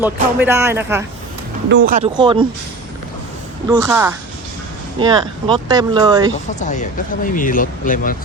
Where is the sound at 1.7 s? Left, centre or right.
Right.